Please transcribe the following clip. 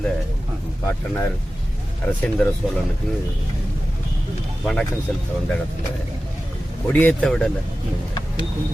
பாட்டனார் அரசேந்திர சோழனுக்கு வணக்கம் செலுத்த வந்த இடத்துல கொடியேற்ற விடலை.